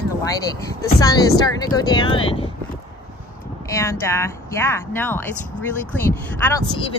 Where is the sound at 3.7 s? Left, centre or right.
Centre.